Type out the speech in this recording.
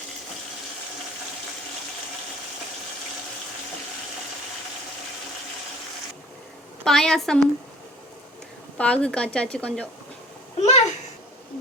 பாயாசம் பாகு காய்ச்சாச்சு கொஞ்சம். அம்மா.